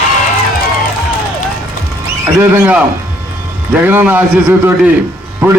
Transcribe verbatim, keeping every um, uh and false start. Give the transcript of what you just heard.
అదేవిధంగా జగనన్న ఆశీస్సులతోటి ఇప్పుడు.